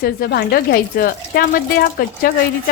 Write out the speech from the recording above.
मिक्सरचं भांडं घ्यायचं, त्यामध्ये हा कच्च्या कैरीचा.